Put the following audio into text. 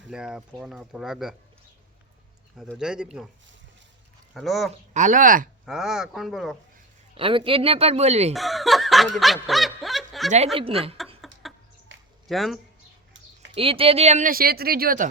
એટલે આ ફોન આવતો લાગે. હા, તો જયદીપનો. હલો. હાલો. હા, કોણ બોલો? અમે કિડનેપર બોલવી. કોને કિડનેપ કર્યો? જયદીપને. કેમ? ઈ તે દી અમને છેતરી ગયો તો.